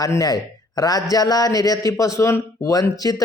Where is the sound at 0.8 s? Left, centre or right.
Left.